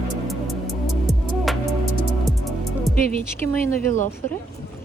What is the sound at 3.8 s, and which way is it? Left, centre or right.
Speech, left.